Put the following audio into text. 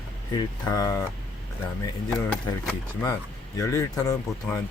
필터, 그 다음에 엔진오일 필터 이렇게 있지만 연료 필터는 보통 한